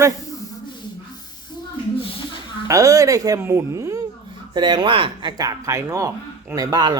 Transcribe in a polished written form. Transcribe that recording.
เลย เอ้ยได้แค่หมุน แสดงว่าอากาศภายนอกในบ้านเรา